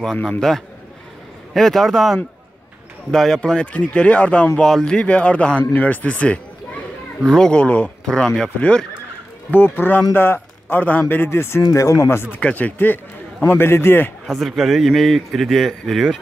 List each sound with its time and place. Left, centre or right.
0.0 s speech: centre
1.5 s a man's voice: centre
3.7 s speech: centre
4.6 s a man's voice: centre
4.8 s speech: centre
7.2 s speech: centre
7.6 s speech: left
8.0 s speech: centre
8.5 s speech: left
9.5 s a man's voice: left
11.2 s speech: left
11.6 s speech: left
12.5 s a man's voice: left
14.2 s a man's voice: centre